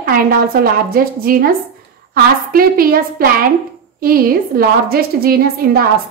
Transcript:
And also largest genus. Asclepias plant is largest genus in the